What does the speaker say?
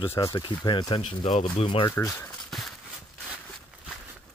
Just have to keep paying attention to all the blue markers.